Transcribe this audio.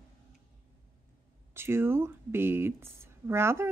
Two beads. Rather